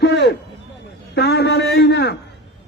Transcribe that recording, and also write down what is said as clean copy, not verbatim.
করে তার মানে এই না।